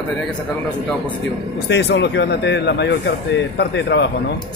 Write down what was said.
Tenía que sacar un resultado positivo. Ustedes son los que van a tener la mayor parte de trabajo, ¿no?